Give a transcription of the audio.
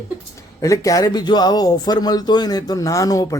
એટલે ક્યારે બી જો આવો ઓફર મળતો હોય ને તો ના નો પડે.